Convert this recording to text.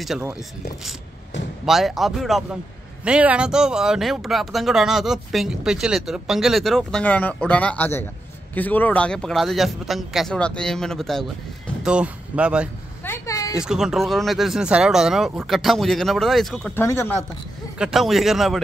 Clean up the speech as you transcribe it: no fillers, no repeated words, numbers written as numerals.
चल रहा हूँ इसलिए। बाय। आप भी उड़ाओ पतंग, नहीं उड़ाना तो नहीं पतंग उड़ाना आता तो पेचे लेते रहो, पंगे लेते रहो, पतंग उड़ाना आ जाएगा। किसी को बोलो उड़ा के पकड़ा दे, या फिर पतंग कैसे उड़ाते हैं ये मैंने बताया हुआ है। तो bye bye. Bye bye. इसको कंट्रोल करो, नहीं तो इसने सारा उड़ा देना और इकट्ठा मुझे करना पड़ता है। इसको इकट्ठा नहीं करना आता, इकट्ठा मुझे करना पड़ेगा।